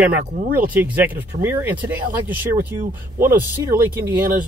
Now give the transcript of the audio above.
Shamrock Realty Executives Premier, and today I'd like to share with you one of Cedar Lake, Indiana's